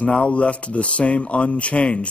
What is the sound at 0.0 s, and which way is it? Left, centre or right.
Speech, left.